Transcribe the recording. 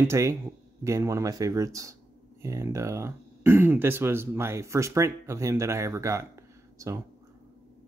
Entei, again, one of my favorites. And this was my first print of him that I ever got. So.